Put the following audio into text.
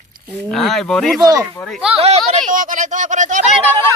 Ai, vô đi, vô đi, vô đi. Đây, con này to, con này to, con này to. Đây, đây, đây.